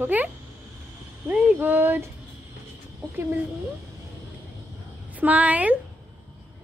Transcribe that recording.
Okay, very good. Okay, smile.